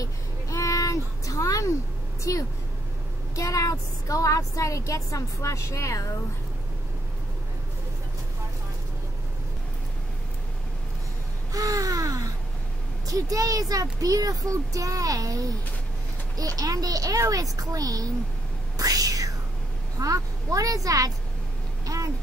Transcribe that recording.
And time to go outside and get some fresh air. Ah, today is a beautiful day, and the air is clean. Huh? What is that? And